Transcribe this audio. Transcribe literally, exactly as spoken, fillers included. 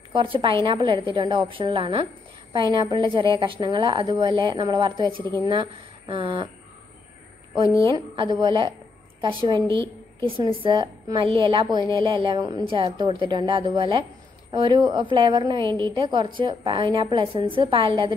കുറച്ച് പൈനാപ്പിൾ എടുത്തിട്ടുണ്ട്, ഓപ്ഷണലാണ്. പൈനാപ്പിളിന്റെ ചെറിയ കഷ്ണങ്ങൾ, അതുപോലെ നമ്മൾ വറുത്ത് വെച്ചിരിക്കുന്ന ഒനിയൻ, അതുപോലെ കശുവണ്ടി, കിസ്മിസ്, മല്ലിയില, പുതിനയില എല്ലാം ചേർത്ത് കൊടുത്തിട്ടുണ്ട്. അതുപോലെ ഒരു ഫ്ലേവറിന് വേണ്ടിയിട്ട് കുറച്ച് പൈനാപ്പിൾ എസൻസ് പാലിന്റെ അകത്ത്.